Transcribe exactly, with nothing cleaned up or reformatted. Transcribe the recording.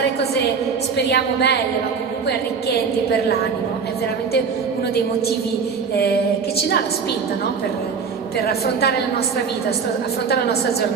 Cose speriamo belle, ma comunque arricchenti per l'animo, è veramente uno dei motivi eh, che ci dà la spinta, no? per, per affrontare la nostra vita, affrontare la nostra giornata.